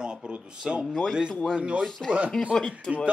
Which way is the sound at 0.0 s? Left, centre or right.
Right.